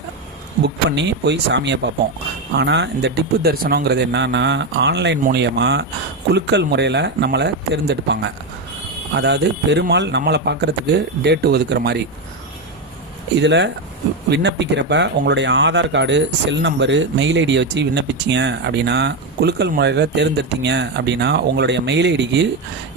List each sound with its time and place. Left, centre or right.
0.6 s speech: right
13.4 s speech: right